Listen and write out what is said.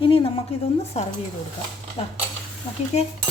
ഇനി നമുക്കിതൊന്ന് സെർവ് ചെയ്ത് കൊടുക്കാം. നോക്കിക്കേ.